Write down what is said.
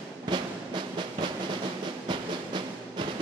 (no speech)